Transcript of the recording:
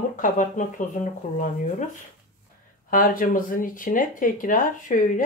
Kabartma tozunu kullanıyoruz. Harcımızın içine tekrar şöyle.